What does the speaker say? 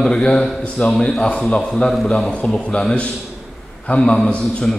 Birga islomiy axloqlar bilan xulqlanish hammamiz uchun.